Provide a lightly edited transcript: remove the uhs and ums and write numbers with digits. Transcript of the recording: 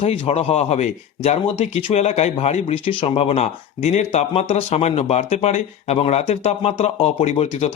ঝড়ো হাওয়া হবে, যার মধ্যে কিছু এলাকায় ভারী বৃষ্টির সম্ভাবনা। দিনের তাপমাত্রা সামান্য বাড়তে পারে এবং রাতের তাপমাত্রা অপরিবর্তিত।